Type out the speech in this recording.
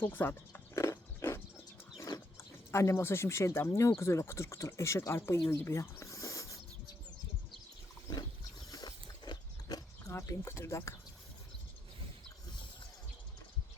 Çok sert. Annem olsa şimdi şey der. Ne o kız öyle kutur kutur eşek arpa yiyor gibi ya. Ne yapayım kıtırdak.